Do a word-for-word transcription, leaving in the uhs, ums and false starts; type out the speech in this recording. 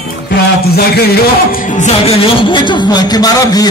Pronto, já ganhou, já ganhou muito fã, que maravilha.